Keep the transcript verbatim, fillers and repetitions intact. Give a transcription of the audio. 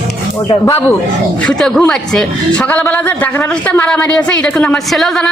বাবু শুতে ঘুমাচ্ছে। সকালবেলা যে ডাক্তারের সাথে মারামারি হয়েছে, এটা কিন্তু আমার ছেলেও জানা।